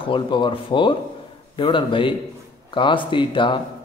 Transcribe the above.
Whole power 4 divided by cos theta.